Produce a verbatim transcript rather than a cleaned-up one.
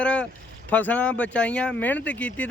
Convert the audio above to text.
فصلاں بچائیاں، محنت کیتی۔